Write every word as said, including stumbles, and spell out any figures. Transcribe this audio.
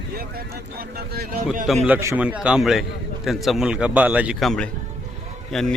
उत्तम लक्ष्मण कांबळे, त्यांचा मुलगा बालाजी कांबळे यांनी.